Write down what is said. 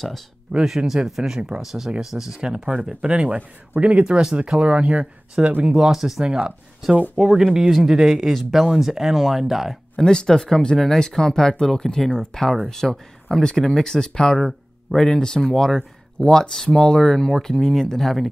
Really shouldn't say the finishing process. I guess this is kind of part of it. But anyway, we're going to get the rest of the color on here so that we can gloss this thing up. So what we're going to be using today is Behlens Aniline Dye. And this stuff comes in a nice compact little container of powder. So I'm just going to mix this powder right into some water. A lot smaller and more convenient than having to